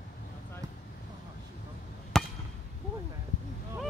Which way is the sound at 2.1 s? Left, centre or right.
Centre.